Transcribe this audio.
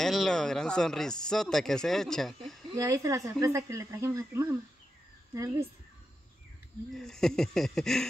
Hello, gran sonrisota que se echa. ¿Ya viste la sorpresa que le trajimos a tu mamá? ¿Ya viste?